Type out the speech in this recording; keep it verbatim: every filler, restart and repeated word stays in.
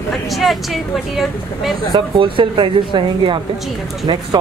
अच्छे अच्छे मटेरियल में। सब होलसेल प्राइजेस रहेंगे यहाँ पे। जी। नेक्स्ट।